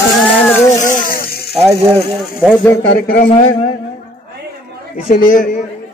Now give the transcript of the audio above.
आज बहुत जगह कार्यक्रम है, इसीलिए।